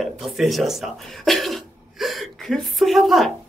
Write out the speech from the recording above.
達成しました。くっそやばい。